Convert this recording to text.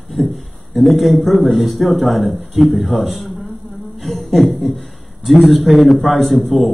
And they can't prove it. They're still trying to keep it hush. Mm-hmm. Jesus paying the price in full.